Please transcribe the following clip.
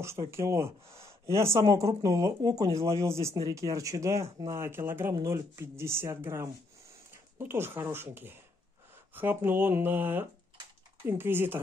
Что кило. Я самого крупного окуня ловил здесь на реке Арчеда на килограмм 0,50 грамм. Ну, тоже хорошенький. Хапнул он на инквизитор.